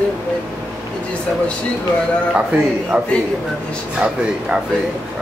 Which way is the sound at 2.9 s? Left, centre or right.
Right.